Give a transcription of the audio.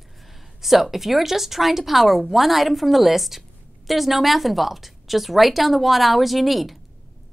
So if you're just trying to power one item from the list, there's no math involved. Just write down the watt hours you need.